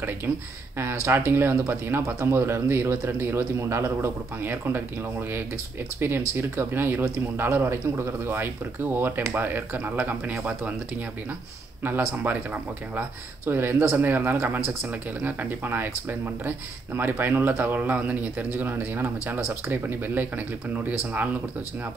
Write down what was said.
கிடைக்கும். ஸ்டார்டிங்கில் வந்து பார்த்தீங்கன்னா 19லேருந்து 22, 23 டாலர் கூட கொடுப்பாங்க. ஏர் கண்டக்டிங்கில் உங்களுக்கு எக்ஸ்பீரியன்ஸ் இருக்குது அப்படின்னா 23 டாலர் வரைக்கும் கொடுக்கறதுக்கு வாய்ப்பு இருக்குது. ஓவர் டைம் இருக்க நல்ல கம்பெனியாக பார்த்து வந்துட்டீங்க அப்படின்னா நல்லா சம்பாதிக்கலாம். ஓகேங்களா? ஸோ இதில் எந்த சந்தேகம் இருந்தாலும் கமெண்ட் செக்ஷனில் கேளுங்க, கண்டிப்பாக நான் எக்ஸ்பிளைன் பண்ணுறேன். இந்த மாதிரி பயனுள்ள தகவல்லாம் வந்து நீங்கள் தெரிஞ்சுக்கணும்னு நினச்சிங்கன்னா நம்ம சேனலை சப்ஸ்கிரைப் பண்ணி பெல் ஐக்கானை கிளிக் பண்ணி நோட்டிஃபிகேஷன் ஆல்னு கொடுத்து வச்சுங்க.